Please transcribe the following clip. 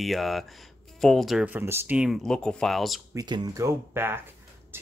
Folder from the Steam local files, we can go back.